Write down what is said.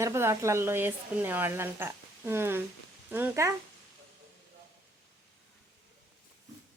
మిరప తోటలల్లో వేసుకునే వాళ్ళంట. ఇంకా.